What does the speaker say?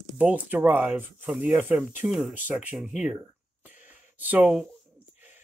both derive from the FM tuner section here. So